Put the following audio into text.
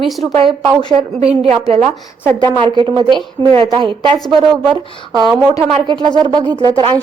20 रुपये पावशेर भेंडी आपल्याला सध्या मार्केटमध्ये मिळत आहे. त्याचबरोबर मोठ्या मार्केटला जर बघितलं तर